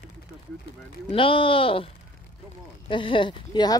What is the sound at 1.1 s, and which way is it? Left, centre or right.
Speech, left.